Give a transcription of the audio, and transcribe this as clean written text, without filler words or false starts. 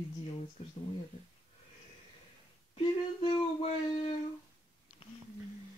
Делают, скажет, мы это передумаем.